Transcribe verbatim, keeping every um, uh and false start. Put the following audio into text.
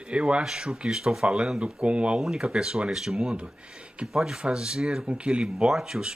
Eu acho que estou falando com a única pessoa neste mundo que pode fazer com que ele bote os